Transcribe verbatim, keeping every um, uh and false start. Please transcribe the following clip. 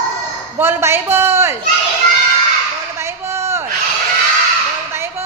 बोल बाई बोल, बोल बाई बोल, बोल बाई.